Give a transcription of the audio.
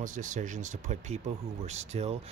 Decisions to put people who were still